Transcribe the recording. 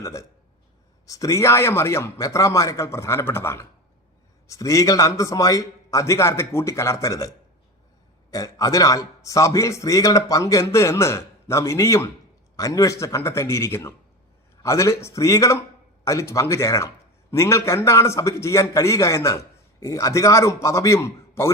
സ്ത്രീയായ മറിയം മെത്രാന്മാരെക്കാൾ പ്രധാനപ്പെട്ടതാണ്. സ്ത്രീകളുടെ അന്തസ്സുമായി അധികാരത്തെ കൂട്ടിക്കലർത്തരുത്. അതിനാൽ സഭയിൽ സ്ത്രീകളുടെ പങ്ക് എന്ത് എന്ന് നാം ഇനിയും അന്വേഷിച്ച് കണ്ടെത്തേണ്ടിയിരിക്കുന്നു. അതിൽ സ്ത്രീകളും അതിൽ പങ്കുചേരണം. നിങ്ങൾക്ക് എന്താണ് സഭയ്ക്ക് ചെയ്യാൻ കഴിയുക എന്ന് ഈ അധികാരവും പദവിയും.